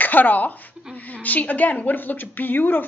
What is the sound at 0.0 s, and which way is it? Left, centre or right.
A woman's voice, left.